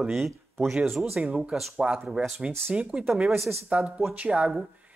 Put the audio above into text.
Ali por Jesus em Lucas 4, verso 25, e também vai ser citado por Tiago.